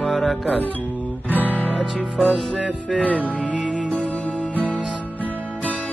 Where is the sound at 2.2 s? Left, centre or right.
Centre.